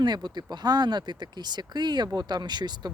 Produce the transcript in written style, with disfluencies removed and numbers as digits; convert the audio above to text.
Або ти погана, ти такий сякий, або там щось.